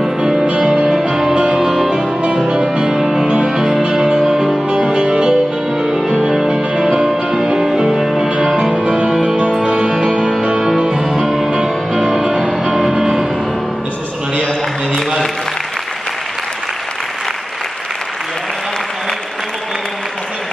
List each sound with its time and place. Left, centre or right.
1.1 s music: right
2.9 s music: centre; by 6.0 s right
6.3 s music: centre
8.8 s music: right
11.0 s music: centre
12.2 s music: right
15.0 s applause: centre